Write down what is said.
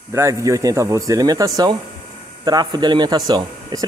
Drive de 80 volts de alimentação, trafo de alimentação.